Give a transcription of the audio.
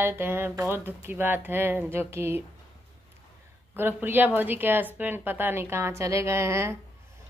हैं। बहुत दुख की बात है जो कि गोरखपुरिया भौजी के हस्बैंड पता नहीं कहाँ चले गए हैं।